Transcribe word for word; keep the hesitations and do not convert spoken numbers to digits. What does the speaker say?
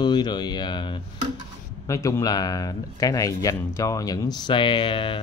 Rồi à, nói chung là cái này dành cho những xe.